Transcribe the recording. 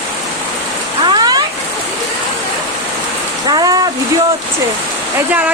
দাঁড়া, ভিডিও হচ্ছে। এই যে।